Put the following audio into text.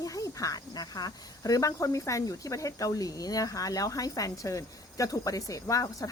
ให้ผ่านนะคะ หรือบางคนมีแฟนอยู่ที่ประเทศเกาหลีนะคะแล้วให้แฟนเชิญจะถูกปฏิเสธว่าส